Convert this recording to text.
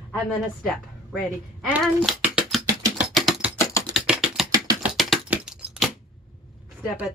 And then a step. Ready, and step at